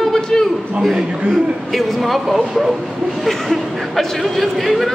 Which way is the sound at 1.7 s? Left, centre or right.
Centre.